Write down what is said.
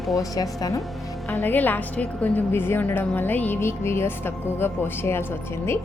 Post చేస్తాను. అలాగే last week కొంచెం బిజీ ఉండడం వల్ల ఈ వీక్ వీడియోస్ తక్కువగా పోస్ట్ చేయాల్సి వచ్చింది.